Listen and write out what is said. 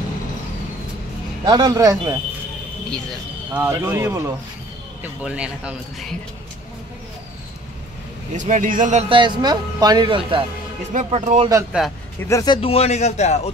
क्या डल रहा है इसमें? डीजल। हाँ, जोरिए बोलो। तो बोलने आह्ला कम्म थोड़े। इसमें डीजल डलता है, इसमें पानी डलता है, इसमें पेट्रोल डलता है, इधर से धुआं निकलता है।